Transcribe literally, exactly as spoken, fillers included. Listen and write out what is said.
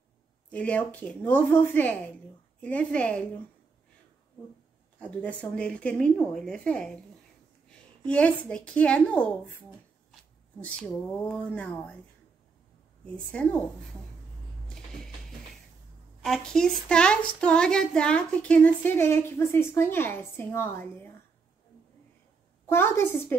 Ele é o quê? Novo ou velho? Ele é velho. A duração dele terminou, ele é velho. E esse daqui é novo. Funciona, olha. Esse é novo. Aqui está a história da Pequena Sereia que vocês conhecem, olha. Qual desses